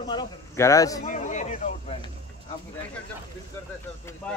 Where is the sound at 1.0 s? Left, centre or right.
Left.